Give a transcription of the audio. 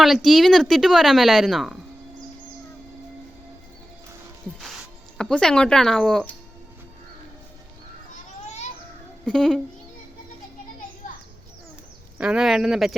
TV നിർത്തിയിട്ട് പോരാൻ മേലായിരുന്നോ? അപ്പൂസ് എങ്ങോട്ടാണാവോ? എന്നാ വേണ്ടെന്ന്.